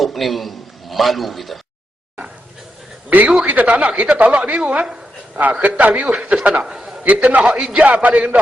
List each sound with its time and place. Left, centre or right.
0.0 s a man's voice: centre
3.1 s a man's voice: right
6.7 s a sound: centre
7.0 s a man's voice: right